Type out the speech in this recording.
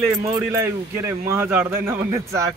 मौरीलाई के अरे मह झर्दैन भन्ने चाक।